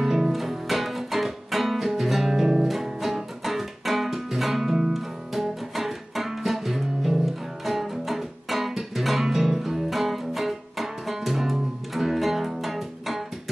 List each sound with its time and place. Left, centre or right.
0.0 s music: centre